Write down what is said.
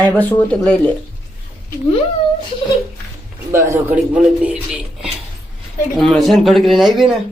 અહીં બસ હોય તો લઈ લે. બસ ઘડીક ભલે બે બે હમણાં છે ને ઘડીક લઈને આવી ને.